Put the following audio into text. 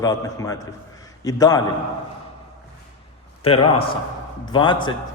Квадратних метрів. І далі тераса 20.